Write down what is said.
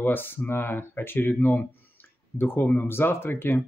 Вас на очередном духовном завтраке.